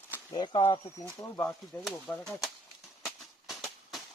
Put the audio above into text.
ಬೇಕಾದಷ್ಟು ತಿಂತು, ಬಾಕಿ ಇದ್ದದ್ದು ಗೊಬ್ಬರಕ್ಕೆ ಹಾಕಿ.